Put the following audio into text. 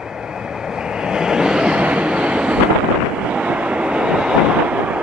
(no speech)